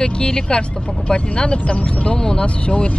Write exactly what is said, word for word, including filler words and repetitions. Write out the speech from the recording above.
Какие лекарства покупать не надо, потому что дома у нас все это.